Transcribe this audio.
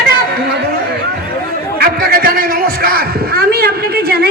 আপনাকে জানাই নমস্কার। আমি আপনাকে জানাই।